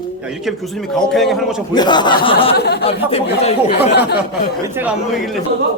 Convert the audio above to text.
야, 이렇게 하면 교수님이 가혹행위 하는 것처럼 보이잖아. 아, 밑에 모자이크. 밑에가 안 보이길래.